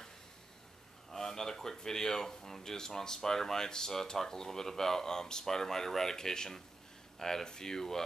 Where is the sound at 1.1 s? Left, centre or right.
Centre.